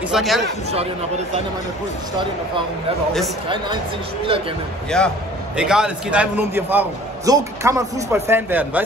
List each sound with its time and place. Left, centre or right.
0.1 s a man's voice: centre
0.7 s speech: centre
3.4 s speech: centre
4.9 s a man's voice: centre